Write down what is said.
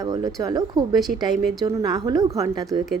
বললো চলো, খুব বেশি টাইমের জন্য না হলেও ঘন্টা দুয়েকের।